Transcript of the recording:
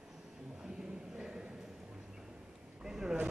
Pedro.